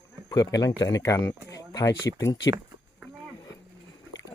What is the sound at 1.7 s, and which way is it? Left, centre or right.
Speech, left.